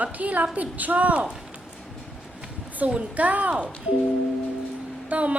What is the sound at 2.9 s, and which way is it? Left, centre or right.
Speech, right.